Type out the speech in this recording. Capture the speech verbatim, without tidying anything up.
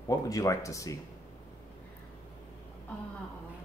What would you like to see? Uh,